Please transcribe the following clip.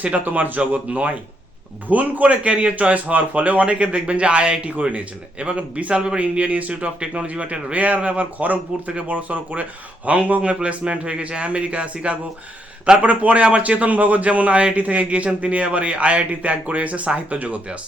সেটা তোমার জগৎ নয়। ভুল করে ক্যারিয়ার চয়েস হওয়ার ফলে অনেকে দেখবেন যে আইআইটি করে নিয়েছেন এবং বিশাল ব্যাপার, Indian institute of technology একটা রেয়ার ব্যাপার, খড়গপুর থেকে বড় সড়ো করে হংকংয়ে প্লেসমেন্ট হয়ে গেছে, আমেরিকা, শিকাগো। তারপরে পরে আবার চেতন ভগত যেমন আইআইটি থেকে গিয়েছেন, তিনি আবার এই আইআইটি ত্যাগ করে এসে সাহিত্য জগতে আসছেন।